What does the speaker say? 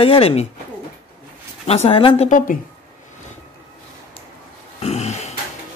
Jeremy. Más adelante, papi.